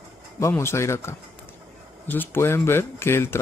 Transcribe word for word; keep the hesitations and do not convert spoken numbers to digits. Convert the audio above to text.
Vamos a ir acá. Entonces pueden ver que el